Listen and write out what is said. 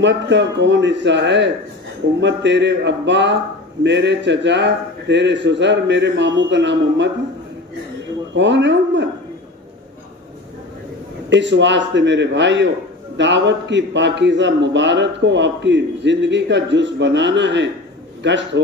उम्मत का कौन हिस्सा है? उम्मत तेरे अब्बा, मेरे चचा, तेरे ससुर, मेरे मामू का नाम उम्मत है? कौन है उम्मत? इस वास्ते मेरे भाइयों, दावत की पाकीज़ा मुबारक को आपकी ज़िंदगी का जुज़ बनाना है। गश्त हो।